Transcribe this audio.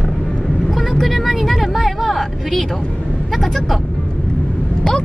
この車になる前はフリード、なんかちょっと大